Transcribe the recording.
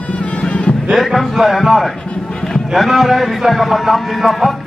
Here comes the NRI. NRI Visakhapatnam is the first.